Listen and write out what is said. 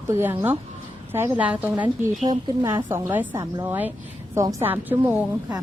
เปลืองเนาะใช้เวลาตรงนั้นทีเพิ่มขึ้นมา 200 300 2-3 ชั่วโมงค่ะ